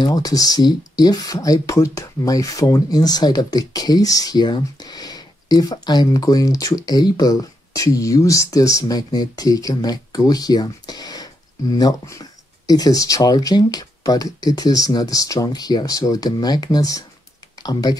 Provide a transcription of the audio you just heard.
Now to see if I put my phone inside of the case here, if I'm going to able to use this magnetic MagGo here. No, it is charging, but it is not strong here. So the magnets, I'm back.